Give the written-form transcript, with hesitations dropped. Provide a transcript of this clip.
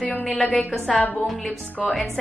Ito yung nilagay ko sa buong lips ko and sa